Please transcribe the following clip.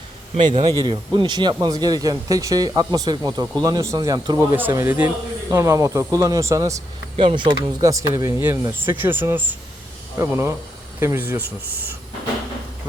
Meydana geliyor. Bunun için yapmanız gereken tek şey, atmosferik motor kullanıyorsanız, yani turbo beslemeli değil, normal motor kullanıyorsanız görmüş olduğunuz gaz kelebeğini yerinden söküyorsunuz ve bunu temizliyorsunuz.